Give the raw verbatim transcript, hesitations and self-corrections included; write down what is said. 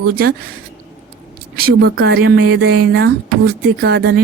పూజ, శుభకార్యం ఏదైనా పూర్తి కాదని.